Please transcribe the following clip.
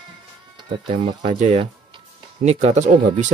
Kita tembak aja ya. Ini ke atas, oh nggak bisa.